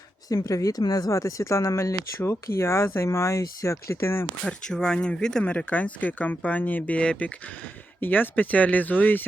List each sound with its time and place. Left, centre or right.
0.3 s speech: left
4.4 s speech: centre; by 9.2 s left